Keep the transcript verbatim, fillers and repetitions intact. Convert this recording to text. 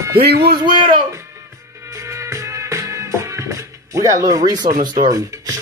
He was with him. We got Lil Reese on the story.